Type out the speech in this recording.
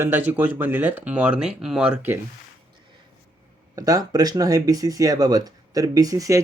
फलंदाजी कोच बनलेले आहेत मॉर्ने मॉर्केल. आता प्रश्न आहे BCCI बाबत. तर BCCI.